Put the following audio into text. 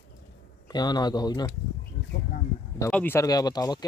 क्या ना कहो ना। दवा बिसर गया बतावा क्या।